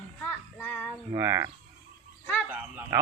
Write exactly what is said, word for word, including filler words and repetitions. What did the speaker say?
พระราม ว่า ครับ ตามหลัง